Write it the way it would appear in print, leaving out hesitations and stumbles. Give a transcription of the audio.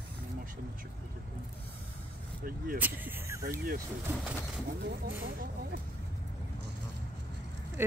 Маша на чеку такому. Поешь, поешь.